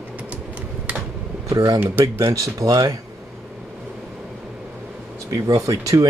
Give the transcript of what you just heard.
Put her on the big bench supply. It's be roughly 2